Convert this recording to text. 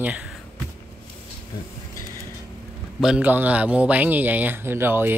Nha. Bên con là mua bán như vậy nha. Rồi.